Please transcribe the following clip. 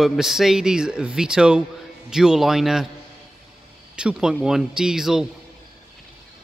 Mercedes Vito Dualiner 2.1 diesel.